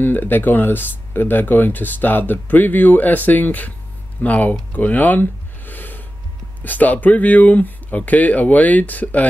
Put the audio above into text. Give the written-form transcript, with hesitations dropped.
They're going to start the preview async. Now going on, start preview. Okay, await.